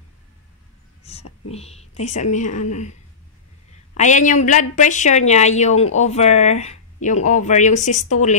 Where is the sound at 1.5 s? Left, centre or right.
Centre.